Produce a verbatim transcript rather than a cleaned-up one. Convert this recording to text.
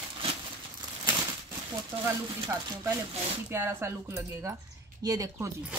Photo का look दिखाती हूँ पहले, बहुत ही प्यारा सा लुक लगेगा। ये देखो जी।